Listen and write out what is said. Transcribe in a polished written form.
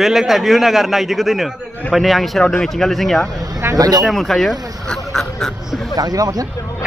बेलेग टाइपनि होनांगौ आरो ना इदि गोदैनो। ओमफ्राय नै आंनि सेराव दङ इथिंगालि जोंनिया बेखौथ' सिनाय मोनखायो। गांजेमा माथो।